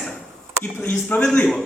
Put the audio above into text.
І справедливо.